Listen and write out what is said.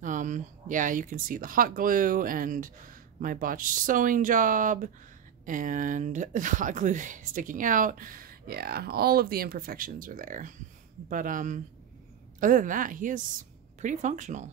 Yeah, you can see the hot glue and my botched sewing job and the hot glue sticking out. Yeah, all of the imperfections are there. But other than that, he is pretty functional.